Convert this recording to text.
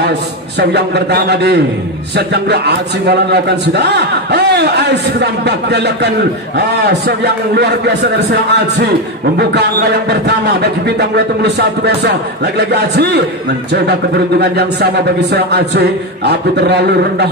Serve yang pertama di set yang kedua, Aji Maulana lakukan sudah. Oh, Ais tampaknya lakukan serve yang luar biasa dari seorang Aji, membuka angka yang pertama bagi Bintang Muda 1-0. Lagi-lagi Aji mencoba keberuntungan yang sama bagi seorang Aji, tapi terlalu rendah.